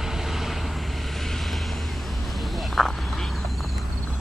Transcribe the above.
So what?